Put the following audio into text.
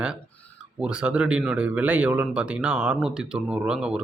ஒரு சதுரடியினுடைய விலை எவ்வளோன்னு பார்த்தீங்கன்னா 690 ரூபாங்க. ஒரு.